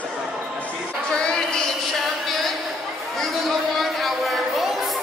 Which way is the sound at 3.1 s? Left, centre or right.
Centre.